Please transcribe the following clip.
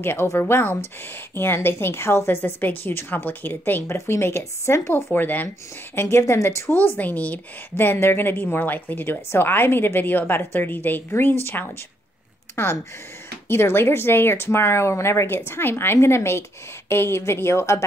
Get overwhelmed and they think health is this big, huge, complicated thing. But if we make it simple for them and give them the tools they need, then they're going to be more likely to do it. So I made a video about a 30-day greens challenge. Either later today or tomorrow or whenever I get time, I'm going to make a video about